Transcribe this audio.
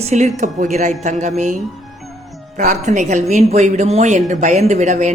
சிலிர்க்கப் போகிறாய் தங்கமே. பிரார்த்தனைகள் வீண் போய்விடுமோ என்று பயந்து விட வேண்டாம்.